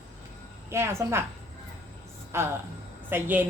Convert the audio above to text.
แก้วสำหรับ ใส่เย็น